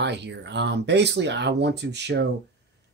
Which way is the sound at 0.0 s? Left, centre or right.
Right.